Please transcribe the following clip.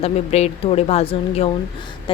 आता मी ब्रेड थोडे भाजून घेऊन.